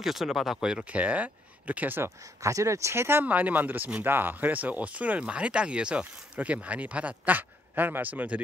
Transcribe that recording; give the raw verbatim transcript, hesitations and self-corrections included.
교순을 받았고 이렇게 이렇게 해서 가지를 최대한 많이 만들었습니다. 그래서 옷순을 많이 따기 위해서 이렇게 많이 받았다 라는 말씀을 드리고.